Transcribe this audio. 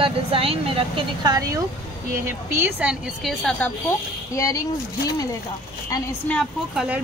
Design मैं रख के दिखा रही हूँ। ये है पीस एंड इसके साथ आपको इयरिंग्स भी मिलेगा एंड इसमें आपको कलर।